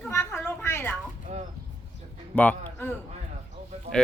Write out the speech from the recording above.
เขาว่าเขาลบให้เหรอ บอ เออ